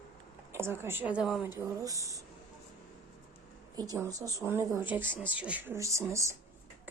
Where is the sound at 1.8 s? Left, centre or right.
Centre.